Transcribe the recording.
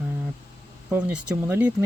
Повністю монолітний.